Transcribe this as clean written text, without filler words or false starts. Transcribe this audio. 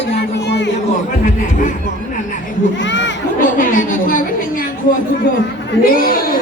ยางคอย อย่าบอกว่าทันไหนมาบอกมันนั่นน่ะไอ้คุณ บอกว่าแรงคอยไม่เป็นงานครัวทุกคนนี่